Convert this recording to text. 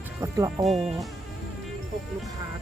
គាត់ល្អ พวกลูกค้า